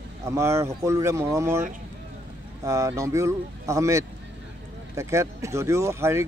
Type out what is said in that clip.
আমাৰ সকলোৰে মৰমৰ নবিউল আহমেদ, তেখেত যদিও শাৰীৰিক।